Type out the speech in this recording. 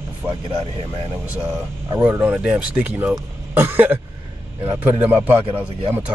Before I get out of here, man. It was I wrote it on a damn sticky note and I put it in my pocket. I was like, yeah, I'm gonna talk.